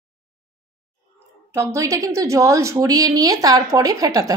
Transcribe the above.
টক দইটা কিন্তু জল ঝরিয়ে নিয়ে তারপরে ফেটাতে।